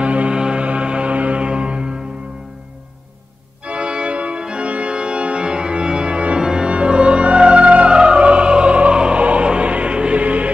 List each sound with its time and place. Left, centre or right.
0.0 s music: right
3.6 s organ: right
6.4 s music: right